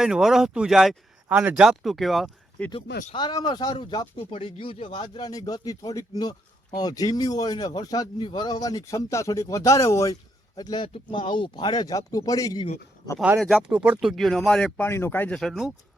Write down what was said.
વરસતું જાય, આને ઝાપટું કહેવાય. એ ટૂંકમાં સારામાં સારું ઝાપટું પડી ગયું છે. વાદળાની ગતિ થોડીક ધીમી હોય ને વરસાદની વરસવાની ક્ષમતા થોડીક વધારે હોય, એટલે ટૂંકમાં આવું ભારે ઝાપટું પડી ગયું. આ ભારે ઝાપટું પડતું ગયું ને અમારે એક પાણીનું કાયદેસરનું.